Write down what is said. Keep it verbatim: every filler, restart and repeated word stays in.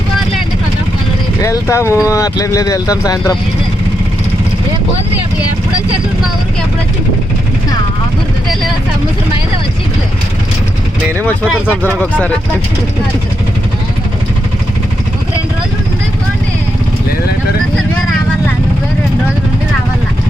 పోర్లేండి ప్రతాప్ మళ్ళీ రేపు. వెళ్తాము, అట్లేం లేదు, వెళ్తాం సాయంత్రం. రేపు పోదురు. ఎప్పుడు ఎప్పుడు వచ్చారు చూడు మా ఊరికి, ఎప్పుడు వచ్చి గుర్తు తెలియదు. సంవత్సరం అయితే వచ్చి. నేనే మర్చిపోతాను సంవత్సరానికి ఒకసారి. ఒక రెండు రోజులు ఉండే పోండి. లేదు. నువ్వే రావాలా, నువ్వే రెండు రోజులు ఉండి రావాలా.